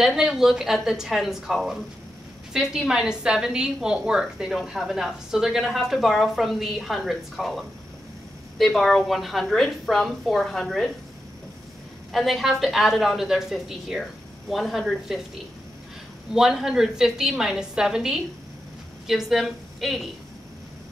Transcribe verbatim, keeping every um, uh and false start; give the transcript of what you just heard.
Then they look at the tens column. fifty minus seventy won't work, they don't have enough. So they're gonna have to borrow from the hundreds column. They borrow one hundred from four hundred, and they have to add it onto their fifty here, one hundred fifty. one hundred fifty minus seventy gives them eighty.